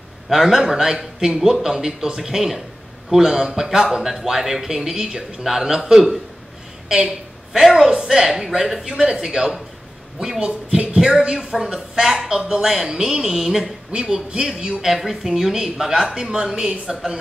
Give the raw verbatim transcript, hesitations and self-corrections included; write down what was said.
Now remember, naay tinggutom didto sa Canaan. Kulang ang pagkaon. That's why they came to Egypt. There's not enough food. And Pharaoh said, we read it a few minutes ago, "We will take care of you from the fat of the land," meaning we will give you everything you need. Magatiman mi sa tanan.